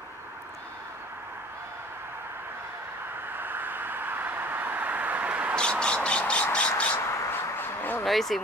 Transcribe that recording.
Oh, noisy.